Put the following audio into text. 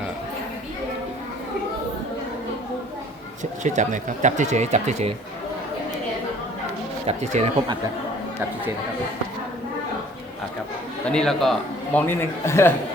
ช่วยจับหน่อยครับ จับเฉยๆจับเฉยๆจับเฉยๆนะผมอัดนะจับเฉยๆนะครับ ครับ ตอนนี้เราก็มองนิดนึง